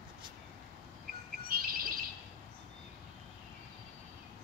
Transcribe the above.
(no speech)